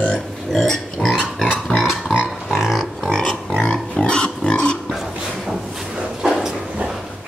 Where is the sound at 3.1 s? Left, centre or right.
Centre.